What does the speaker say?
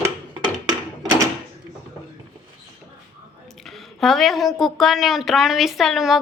હવે હું કુકરને 3 વિસલ.